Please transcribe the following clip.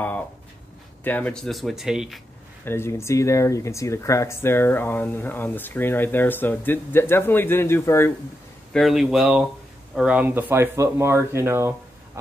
damage this would take. And as you can see there, you can see the cracks there on the screen right there. So it definitely didn't do fairly well around the 5-foot mark, you know.